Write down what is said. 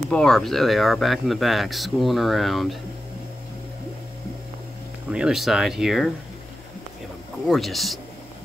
Barbs, there they are, back in the back, schooling around. On the other side here, we have a gorgeous